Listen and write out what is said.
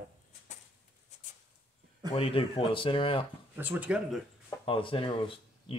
What do you do? Pull the center out? That's what you got to do. Oh, the center was.